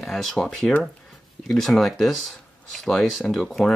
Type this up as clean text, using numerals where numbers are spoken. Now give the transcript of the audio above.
Edge swap here. You can do something like this, slice and do a corner.